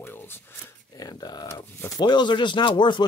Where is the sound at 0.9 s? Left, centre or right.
Left.